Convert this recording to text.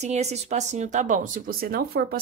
Sim, esse espacinho tá bom. Se você não for